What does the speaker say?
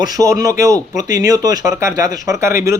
পরশু অন্য কেউ, প্রতিনিয়ত সরকার, যাদের সরকারের বিরুদ্ধে।